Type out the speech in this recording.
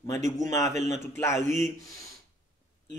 Mande goumen avè l nan tout lari.